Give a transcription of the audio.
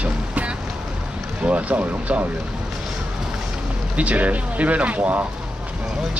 无啦，走的拢走去。你一个，你买两盘。